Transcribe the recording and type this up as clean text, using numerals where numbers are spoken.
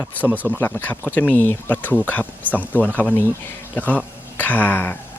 ส่วนผสมหลักนะครับ ก็จะมีปลาทูครับ2ตัวนะครับวันนี้ แล้วก็ข่า